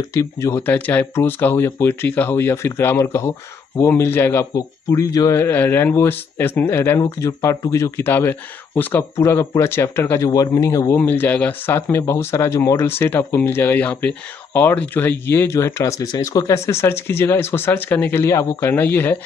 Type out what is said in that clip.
जो होता है, चाहे प्रोज का हो या पोएट्री का हो या फिर ग्रामर का हो, वो मिल जाएगा आपको। पूरी जो है रेनबो की जो पार्ट 2 की जो किताब है उसका पूरा का पूरा चैप्टर का जो वर्ड मीनिंग है वो मिल जाएगा। साथ में बहुत सारा जो मॉडल सेट आपको मिल जाएगा यहाँ पे। और जो है ये जो है ट्रांसलेशन, इसको कैसे सर्च कीजिएगा, इसको सर्च करने के लिए आपको करना ये है।